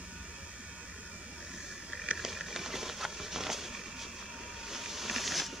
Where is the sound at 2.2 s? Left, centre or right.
Centre.